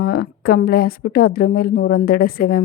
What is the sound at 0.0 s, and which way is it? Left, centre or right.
A woman's voice, left.